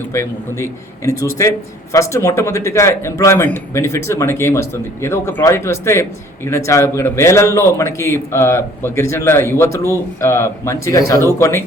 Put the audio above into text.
ఉపయోగం ఉంటుంది అని చూస్తే, ఫస్ట్ మొట్టమొదటిగా ఎంప్లాయ్మెంట్ బెనిఫిట్స్ మనకి ఏం వస్తుంది? ఏదో ఒక ప్రాజెక్ట్ వస్తే ఇక్కడ వేలల్లో మనకి గిరిజనుల యువతులు మంచిగా చదువుకొని.